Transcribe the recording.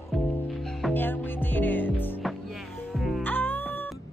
And we did it. Yeah.